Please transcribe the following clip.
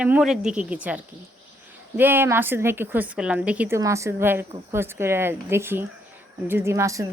মোড়ের দিকে গেছে আর কি। দিয়ে মাসুদ ভাইকে খোঁজ করলাম, দেখি তো মাসুদ ভাইয়ের খোঁজ করে দেখি যদি মাসুদ।